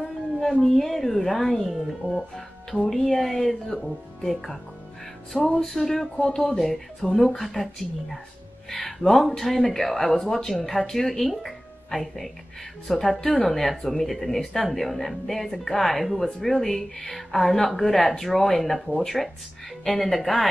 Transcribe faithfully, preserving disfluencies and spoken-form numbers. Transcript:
分が見えるラインをとりあえず追って描く。そうすることで、その形になる。Long time ago, I was watching Tattoo Incorporated, I think. そう、タトゥーのね、やつを見ててね、したんだよね。There's a guy who was really、uh, not good at drawing the portraits. And then the guy